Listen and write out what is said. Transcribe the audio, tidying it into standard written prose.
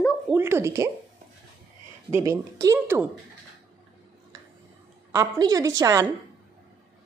উল্টো দিকে দেবেন। কিন্তু আপনি যদি চান।